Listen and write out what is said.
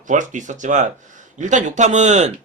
구할 수도 있었지만 일단 욕탐은.